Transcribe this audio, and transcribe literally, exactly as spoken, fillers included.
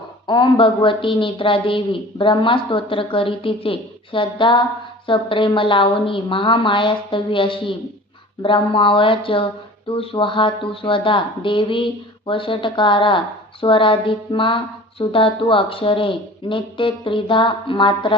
ओम भगवती निद्रादेवी. ब्रह्मा स्तोत्र करी तिचे श्रद्धा सप्रेम लावोनी महामाया स्तवी अशी. ब्रह्मोवाच. तू स्वाहा तू स्वधा देवी वषट्कारा स्वरादित्मा सुधा तू अक्षरे नित्ये त्रिधा मात्रा.